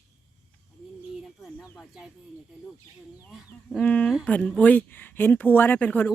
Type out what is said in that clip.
ก็ยินดีนะเพิ่นเนาะบ่ใจเพิ่นอยากได้ลูกเพิ่นแล้ว เพิ่นอุ้ยเห็นผัวได้เป็นคน